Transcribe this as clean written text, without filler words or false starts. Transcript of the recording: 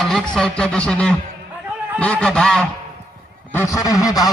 Leg साईडच्या दिशेने एक धाव, दुसरी ही धाव.